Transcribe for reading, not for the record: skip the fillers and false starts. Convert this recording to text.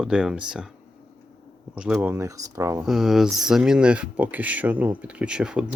Подивимося. Можливо, в них справа. Замінив поки що, ну, підключив одну.